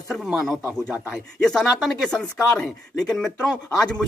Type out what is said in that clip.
सिर्फ मानवता हो जाता है। ये सनातन के संस्कार हैं। लेकिन मित्रों, आज मुझे